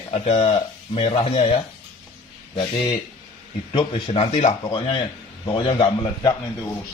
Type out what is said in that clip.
Ada merahnya ya. Berarti hidup ya nantilah pokoknya nggak meledak nanti.